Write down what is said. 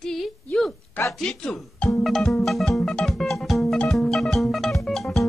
T U. Katitu.